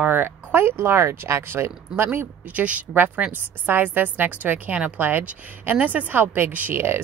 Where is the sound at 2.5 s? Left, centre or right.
Right.